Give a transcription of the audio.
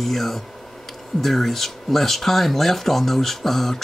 There is less time left on those